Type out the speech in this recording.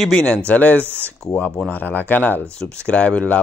Și bineînțeles cu abonarea la canal, subscribe la.